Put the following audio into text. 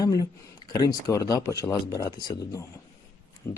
Землю, Кримська орда почала збиратися додому.